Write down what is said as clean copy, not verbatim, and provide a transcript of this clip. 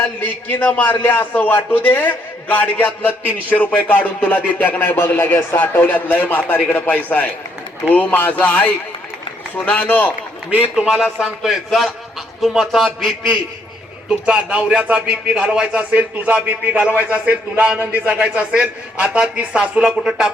लिकीनं मारल्या असं वाटू दे, गाडग्यातलं 300 रुपये काढून तुला देत्या का नाही बघ. लगेच साठवल्यात, लय म्हातारीकडे पैसा आहे. तू माझा ऐक सुनानो, मी तुम्हाला सांगतोय, जर तुमचा बीपी, तुमचा नवऱ्याचा बीपी घालवायचा असेल, तुझा बीपी घालवायचा असेल, तुला आनंदी जगायचं असेल, आता ती सासूला कुठं टाक.